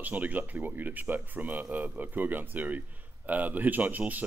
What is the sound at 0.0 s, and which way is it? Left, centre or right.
Speech, right.